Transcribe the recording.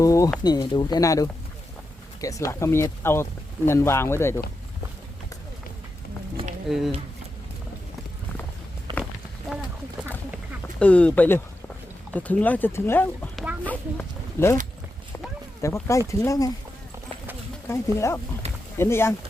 ดูนี่ดูแค่หน้าดู แกะสลักก็มีเอาเงินวางไว้ด้วยดู เออ แล้วแบบคุกคักคุกคัก เออไปเร็ว จะถึงแล้วจะถึงแล้ว ยังไม่ถึง เหรอแต่ว่าใกล้ถึงแล้วไง ใกล้ถึงแล้ว เห็นหรือยัง